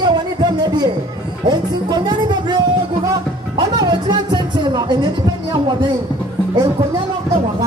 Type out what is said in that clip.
Wɔne dɔm na ebie. Enti nkonnwa no bebree gu ha. Ɔno a wɔgyina nkyɛnkyɛn no, ɛnyɛ nipa ni ahoɔden. Nkonnwa no wɔ ha.